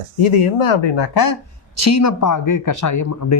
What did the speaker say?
இது என்ன அப்படின்னாக்கா சீனப்பாகு கஷாயம் அப்படின்னு.